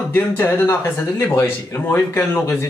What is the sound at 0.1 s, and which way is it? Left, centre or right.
Speech, left.